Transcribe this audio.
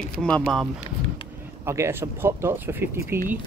For my mum, I'll get her some Pop Dots for 50p.